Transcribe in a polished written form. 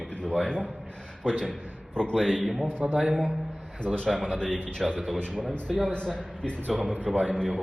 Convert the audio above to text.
Підливаємо, потім проклеюємо, вкладаємо, залишаємо на деякий час для того, щоб вона відстоялася. Після цього ми вкриваємо його.